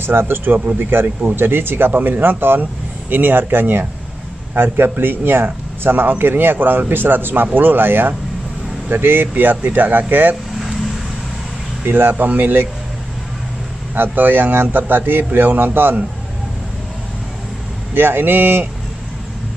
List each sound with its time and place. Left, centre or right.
0.0 s a man's voice: right
1.9 s a man's voice: right
9.4 s speech: right
11.8 s speech: right
13.9 s a man's voice: right
17.9 s a man's voice: right